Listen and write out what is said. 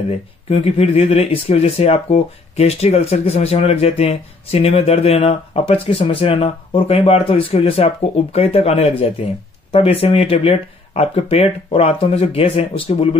दें, क्योंकि फिर धीरे धीरे इसकी वजह से आपको गैस्ट्रिक अल्सर की समस्या होने लग जाती है, सीने में दर्द रहना, अपच की समस्या रहना और कई बार तो इसकी वजह से आपको उबकाई तक आने लग जाती है। तब ऐसे में ये टेबलेट आपके पेट और आंतों में जो गैस है उसके बुलबुले।